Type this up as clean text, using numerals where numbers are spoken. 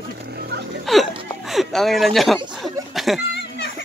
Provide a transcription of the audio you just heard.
Tangina nyo.